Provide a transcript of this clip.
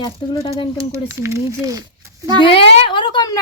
এতগুলো টাকা ইনকাম করেছি নিজে। দে, ওরকম না।